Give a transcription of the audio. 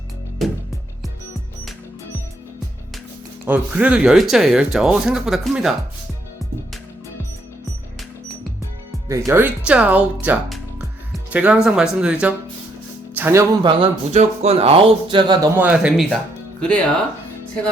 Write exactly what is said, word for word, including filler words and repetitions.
어, 그래도 열 자예요, 열 자. 어, 생각보다 큽니다. 네, 열 자, 아홉 자. 제가 항상 말씀드리죠? 자녀분 방은 무조건 아홉 자가 넘어야 됩니다. 그래야 생활